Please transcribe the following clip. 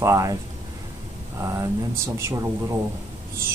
5, and then some sort of little